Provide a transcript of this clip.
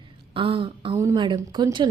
అవును మేడం, కొంచెం.